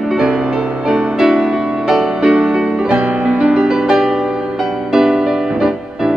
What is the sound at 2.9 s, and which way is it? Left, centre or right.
Music, right.